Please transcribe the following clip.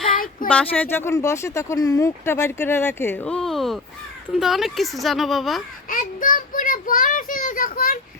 বাসায় যখন বসে তখন মুখটা বাইর করে রাখে। ও, তুমি তো অনেক কিছু জানো বাবা। একদম পুরো বড় ছিল যখন।